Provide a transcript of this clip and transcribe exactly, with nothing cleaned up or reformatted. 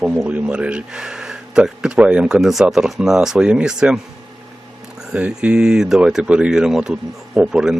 Допомогою мережі. Так, підпаюємо конденсатор на своє місце. Е, І давайте перевіримо тут опори.